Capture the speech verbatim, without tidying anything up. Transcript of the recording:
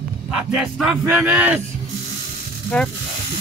Habt ihr Stoff für mich?